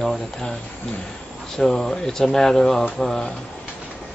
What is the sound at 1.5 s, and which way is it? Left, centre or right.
Speech, centre.